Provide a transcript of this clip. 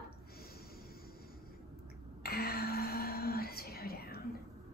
Out as we go down.